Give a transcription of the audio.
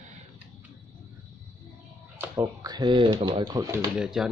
OK កុំឲ្យខូចពេលវេលាច្រើន។